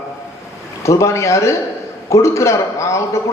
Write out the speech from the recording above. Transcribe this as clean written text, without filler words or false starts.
குர்பானி யாரு கொடுக்கிறாரோ, நான் அவர்கிட்ட.